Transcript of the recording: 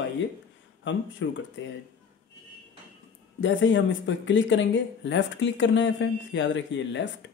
आइए हम शुरू करते हैं। जैसे ही हम इस पर क्लिक करेंगे, लेफ़्ट क्लिक करना है फ्रेंड्स, याद रखिए लेफ़्ट।